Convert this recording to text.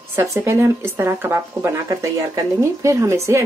सबसे पहले हम इस तरह कबाब को बनाकर तैयार कर लेंगे, फिर हम इसे।